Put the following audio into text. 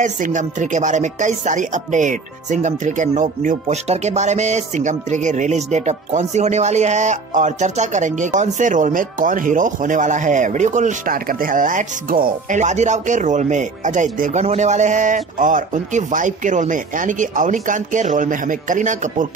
सिंघम 3 के बारे में कई सारी अपडेट, सिंघम 3 के न्यू पोस्टर के बारे में, सिंघम 3 की रिलीज डेट अब कौन सी होने वाली है और चर्चा करेंगे कौन से रोल में कौन हीरो होने वाला है। वीडियो को स्टार्ट करते हैं, let's go. Bajirao के रोल में अजय देवगन होने वाले हैं और उनकी वाइफ के रोल में यानी कि अवनीकांत के रोल में हमें करीना कपूर।